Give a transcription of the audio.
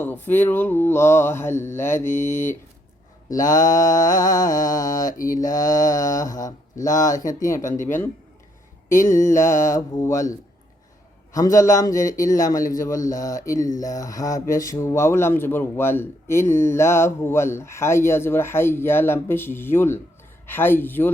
আস্তাগফিরুল্লাহাল্লাযী লা ইলাহা, লা এখানে তিন টান দিবেন, ইল্লা হুয়াল, হামজা লাম জের ইল্লা মালিফ জবর লা, ইল্লা হা পেশ ওয়াও লাম জবর ওয়াল, ইল্লা হুয়াল, হাইয়া জবর হাইয়া লাম পেশ ইউল, হাইয়ুল।